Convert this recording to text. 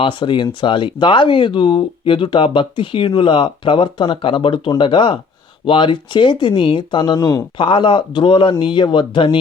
ఆశ్రయించాలి. దావీదు ఎదుట భక్తిహీనుల ప్రవర్తన కనబడుతుండగా వారి చేతిని తనను పాలద్రోలనీయవద్దని.